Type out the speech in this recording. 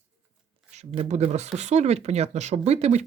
Щоб не будемо розсусолювати, понятно, що битимуть.